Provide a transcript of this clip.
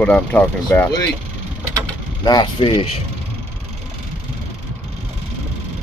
What I'm talking about. Sweet. Nice fish.